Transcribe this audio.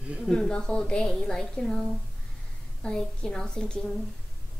The whole day, like, thinking.